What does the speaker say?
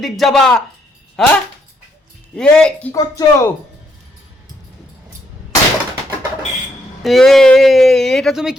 দিক যাবা। হ্যাঁ, এ কি করছো? এটা তুমি?